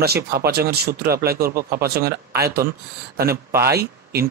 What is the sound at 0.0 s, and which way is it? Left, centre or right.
Speech, right.